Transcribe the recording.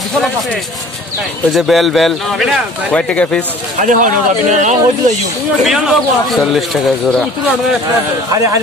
ওই যে bell, bell কয় টাকা পিস? 40 টাকা জোড়া।